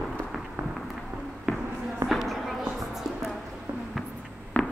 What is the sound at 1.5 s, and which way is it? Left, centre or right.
Basketball bounce, centre.